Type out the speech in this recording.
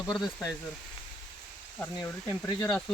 जबरदस्त आहे सर, कारण एवढं टेम्परेचर असून.